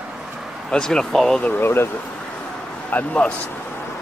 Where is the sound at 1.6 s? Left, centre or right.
Left.